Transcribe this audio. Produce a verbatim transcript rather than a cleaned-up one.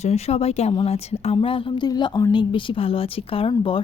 সবাই কেমন আছেন? আমরা আলহামদুলিল্লাহ অনেক বেশি ভালো আছি, কারণ।